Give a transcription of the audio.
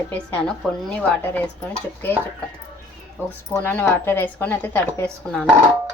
తడిపేసాను. కొన్ని వాటర్ వేసుకొని చుక్కే చుక్క ఒక స్పూన్ అని వాటర్ వేసుకొని అయితే తడిపేసుకున్నాను.